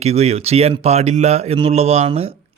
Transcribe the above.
ചെയ്യാൻ പാടില്ല എന്നുള്ളതാണ്.